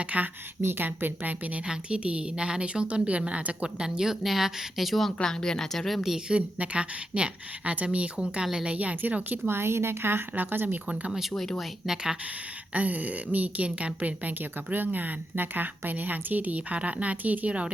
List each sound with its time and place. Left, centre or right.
0.0 s a woman's voice: right
0.6 s a woman's voice: right
0.9 s a woman's voice: right
1.6 s a woman's voice: centre
6.0 s a woman's voice: centre; by 9.0 s right
9.5 s a woman's voice: right
11.1 s a woman's voice: centre
12.7 s a woman's voice: right